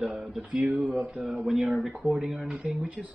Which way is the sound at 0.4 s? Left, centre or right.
Right.